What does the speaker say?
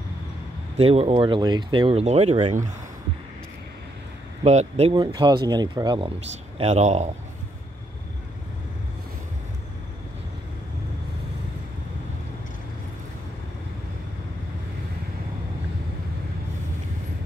They were orderly. They were loitering, but they weren't causing any problems at all.